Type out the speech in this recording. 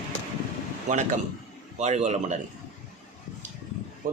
வணக்கம், வாழ்க வளமுடன்.